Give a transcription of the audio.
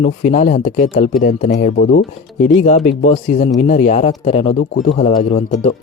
Finale ಹಂತಕ್ಕೆ ತಲುಪಿದೆ ಅಂತಲೇ ಹೇಳ್ಬೋದು. ಇದೀಗ big boss season winner ಯಾರಾಗ್ತಾರೆ ಅನ್ನೋದು ಕುತೂಹಲವಾಗಿರುವಂಥದ್ದು.